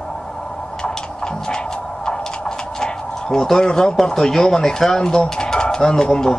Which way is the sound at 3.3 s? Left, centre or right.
Centre.